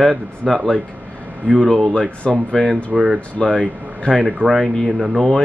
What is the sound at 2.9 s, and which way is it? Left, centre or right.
Speech, right.